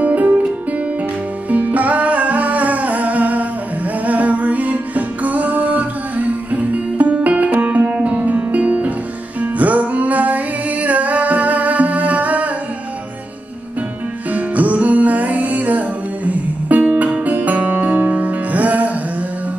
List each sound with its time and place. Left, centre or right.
0.0 s music: right
14.3 s music: right